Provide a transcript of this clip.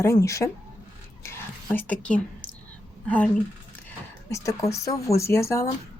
Раніше. Ось такі гарні, ось таку сову зв'язала.